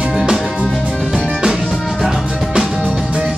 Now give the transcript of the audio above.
Even I will use its face. Down with yellow face.